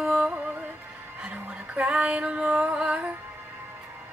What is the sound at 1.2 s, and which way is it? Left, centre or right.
Music, centre.